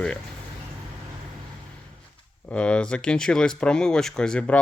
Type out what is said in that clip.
Закінчилась промивочка, зібрали.